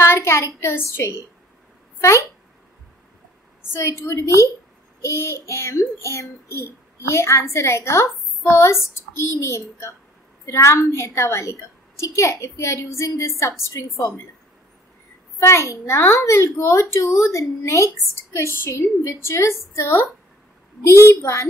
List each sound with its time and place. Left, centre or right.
0.0 s a woman's voice: left
3.7 s a woman's voice: left
15.3 s a child's voice: left